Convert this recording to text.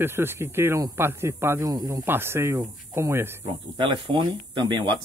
Pessoas que queiram participar de um passeio como esse. Pronto, o telefone também é o WhatsApp.